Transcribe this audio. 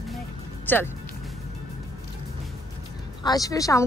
चल आज फिर शाम।